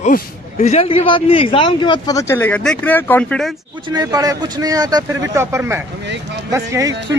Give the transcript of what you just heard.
उफ, रिजल्ट के बाद नहीं, एग्जाम के बाद पता चलेगा। देख रहे हैं कॉन्फिडेंस, कुछ नहीं पढ़े, कुछ नहीं आता, फिर भी टॉपर मैं। बस यही सुन।